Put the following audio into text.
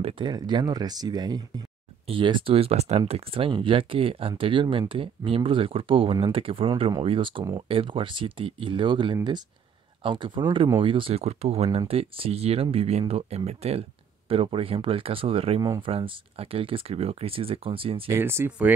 Betel, ya no reside ahí. Y esto es bastante extraño, ya que anteriormente miembros del cuerpo gobernante que fueron removidos como Edward City y Leo Gléndez, aunque fueron removidos del cuerpo gobernante, siguieron viviendo en Betel. Pero por ejemplo el caso de Raymond Franz, aquel que escribió Crisis de Conciencia, él sí fue